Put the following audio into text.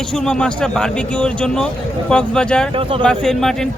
এই সুরমা মাছটা বারবিকিউর জন্য কক্সবাজার বা সেন্ট মার্টিন।